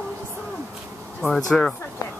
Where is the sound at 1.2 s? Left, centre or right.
Centre.